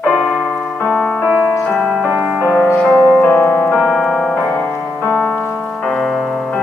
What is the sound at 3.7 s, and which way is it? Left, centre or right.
Music, centre.